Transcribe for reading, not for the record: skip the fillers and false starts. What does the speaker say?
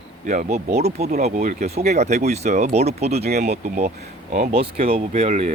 야, 뭐 머루포도라고 이렇게 소개가 되고 있어요. 머루포도 중에 뭐 또 뭐 머스켓 오브 베얼리.